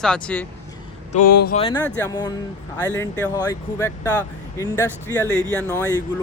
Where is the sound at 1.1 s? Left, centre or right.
Left.